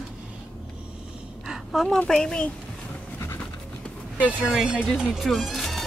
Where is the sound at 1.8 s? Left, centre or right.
Centre.